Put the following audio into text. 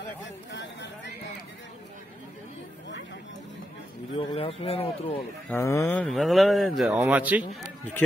Video qilyapsizmi yana o'tirib olib? Ha, nima qilaman endi? Omadchi.